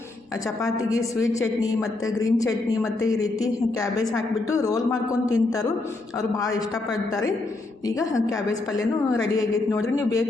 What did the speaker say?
ಚಪಾತಿಗೆ ಸ್ವೀಟ್ ಚಟ್ನಿ ಮತ್ತು ಗ್ರೀನ್ ಚಟ್ನಿ ಮತ್ತು ಈ ರೀತಿ ಕ್ಯಾಬೇಜ್ ಹಾಕಿಬಿಟ್ಟು ರೋಲ್ ಮಾಡ್ಕೊಂಡು ತಿಂತಾರೆ. ಅವ್ರು ಭಾಳ ಇಷ್ಟಪಡ್ತಾರೆ. ಈಗ ಕ್ಯಾಬೇಜ್ ಪಲ್ಯನೂ ರೆಡಿ ಆಗೈತೆ ನೋಡ್ರಿ. ನೀವು ಬೇಕು.